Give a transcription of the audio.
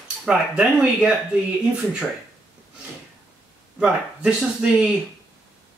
Right, then we get the infantry. Right, this is the